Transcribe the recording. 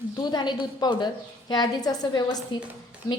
दूध आणि दूध पावडर हे आधीच असं व्यवस्थित.